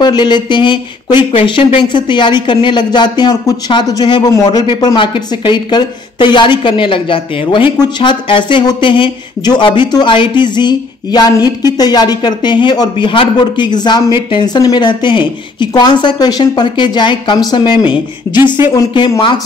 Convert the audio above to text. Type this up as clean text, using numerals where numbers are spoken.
पर ले लेते हैं, कोई क्वेश्चन बैंक से तैयारी करने लग जाते हैं और कुछ छात्र जो है वो model paper market से खरीद कर तैयारी करने लग जाते हैं। वहीं कुछ छात्र ऐसे होते हैं जो अभी तो IIT JEE या नीट की तैयारी करते हैं और बिहार बोर्ड के एग्जाम में टेंशन में रहते हैं कि कौन सा क्वेश्चन पढ़ के जाएं कम समय में, जिससे उनके मार्क्स।